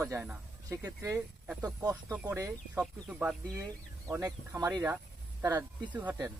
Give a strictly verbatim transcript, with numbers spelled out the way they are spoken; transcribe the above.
যায় না। সেক্ষেত্রে এত কষ্ট করে সবকিছু বাদ দিয়ে অনেক খামারিরা তারা পিছু হাঁটেন।